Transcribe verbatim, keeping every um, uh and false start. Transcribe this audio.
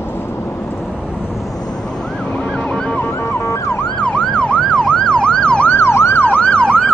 (no speech)